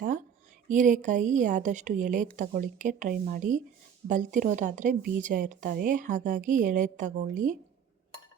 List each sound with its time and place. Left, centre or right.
0.7 s a woman's voice: right